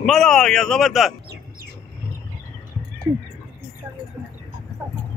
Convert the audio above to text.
मजा आ गया, जबरदस्त।